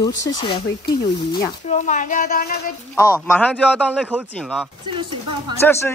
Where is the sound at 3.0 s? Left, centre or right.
Centre.